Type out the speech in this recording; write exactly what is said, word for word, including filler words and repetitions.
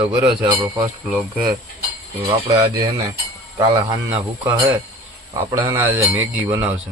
કર્યો છે, આપણો ફર્સ્ટ બ્લોગ છે. તો આપણે આજે હે ને કાલે સાંજના ભૂખા છે, આપણે હે ને આજે મેગી બનાવશે.